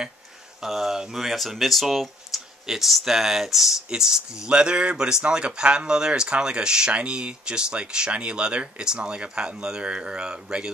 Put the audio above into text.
Moving up to the midsole, it's leather, but it's not like a patent leather. It's kind of like a shiny, just like shiny leather. It's not like a patent leather or a regular.